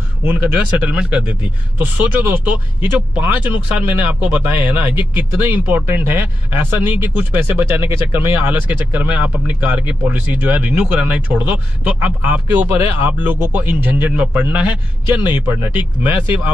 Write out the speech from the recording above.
उनका जो है सेटलमेंट कर देती। तो सोचो दोस्तों, ये जो 5 नुकसान मैंने आपको बताए हैं ना, ये कितने इंपॉर्टेंट है। ऐसा नहीं कि कुछ पैसे बचाने के चक्कर में या आलस के चक्कर में आप अपनी कार की पॉलिसी जो है रिन्यू कराना ही छोड़ दो। तो अब आपके ऊपर है, आप लोगों को इन झंझट में पड़ना है या नहीं पड़ना, ठीक। मैं सिर्फ